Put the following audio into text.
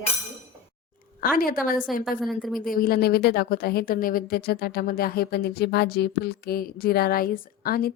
आणि आता माझा स्वयंपाक झाल्यानंतर मी देवीला नैवेद्य दाखवत आहे. तर नैवेद्याच्या ताटामध्ये आहे पनीरची भाजी, फुलके, जिरा राईस आणि.